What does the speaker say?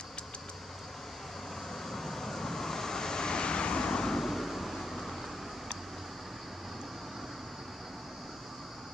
(no speech)